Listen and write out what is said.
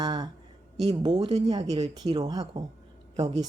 이 모든 이야기를 뒤로 하고 여기서.